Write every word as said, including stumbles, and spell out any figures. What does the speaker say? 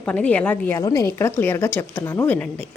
అనేది ఎలా గీయాలో నేను ఇక్కడ క్లియర్గా చెప్తున్నాను, వినండి.